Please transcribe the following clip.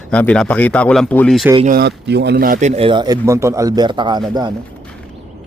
Yan, pinapakita ko lang po sa inyo yung ano natin, Edmonton, Alberta, Canada, no?